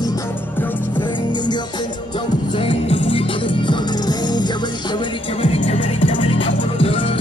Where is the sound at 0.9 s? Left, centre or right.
Centre.